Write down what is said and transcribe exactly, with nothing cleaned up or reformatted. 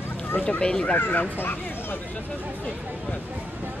Uite-o pe Eliza cum dansează.